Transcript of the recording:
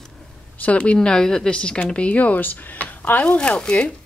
so that we know that this is going to be yours. I will help you.